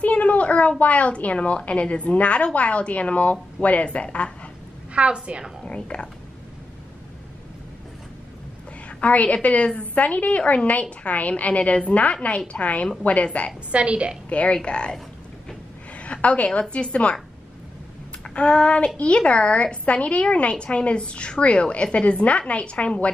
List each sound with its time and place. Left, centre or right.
0.0 s a woman's voice: left
4.9 s a woman's voice: right
5.7 s a woman's voice: left
8.8 s a woman's voice: left
13.7 s a woman's voice: right
14.3 s a woman's voice: left
16.0 s a woman's voice: left
18.2 s a sound: left
18.9 s a woman's voice: left